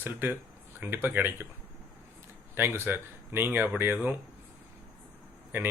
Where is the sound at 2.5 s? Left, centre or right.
Right.